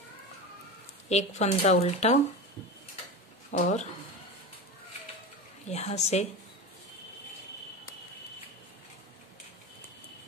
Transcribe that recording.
एक फंदा उल्टा और यहाँ से।